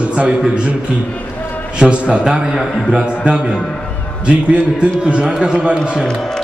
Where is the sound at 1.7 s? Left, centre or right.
Right.